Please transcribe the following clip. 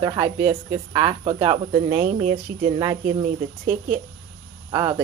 Hibiscus. I forgot what the name is. She did not give me the ticket, the